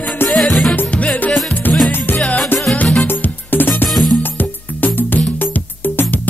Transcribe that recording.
الليلي ما زالت فيا.